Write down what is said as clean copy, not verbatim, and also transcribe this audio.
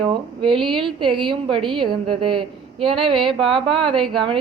வெளியில் தெரியும்படி இருந்தது. எனவே பாபா அதை கவனித்து.